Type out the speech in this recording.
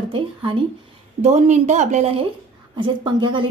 आणि 2 मिनटं आपल्याला हे असेच पंख्याखाली.